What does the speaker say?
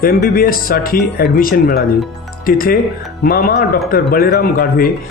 MBBSसाठी admission मिळाले. तिथे मामा डॉक्टर बळीराम गाढवे.